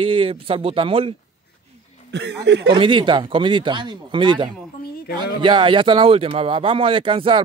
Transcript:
Salbutamol. Comidita, comidita, comidita. Comidita. Ya está en la última. Vamos a descansar.